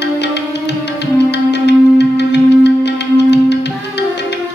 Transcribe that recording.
(no speech)